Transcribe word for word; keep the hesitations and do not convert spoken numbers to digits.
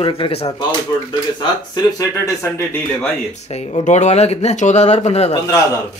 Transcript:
Protector के साथ। Pouch protector के साथ, सिर्फ Saturday Sunday deal है भाई ये। सही। और डॉट वाला कितने? चौदह हजार, पंद्रह हजार? पंद्रह हजार रुपए।